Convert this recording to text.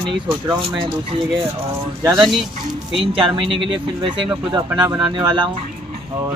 की सोच रहा हूँ मैं दूसरी जगह, और ज़्यादा नहीं, 3-4 महीने के लिए। फिर वैसे ही मैं खुद अपना बनाने वाला हूँ। और।